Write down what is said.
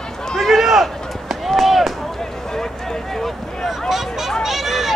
Bring it up!